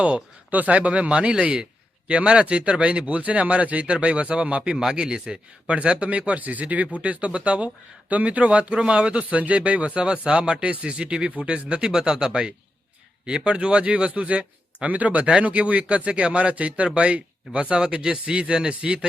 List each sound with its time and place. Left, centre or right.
0.0 s a man's voice: right
3.2 s a man's voice: right
5.6 s a man's voice: right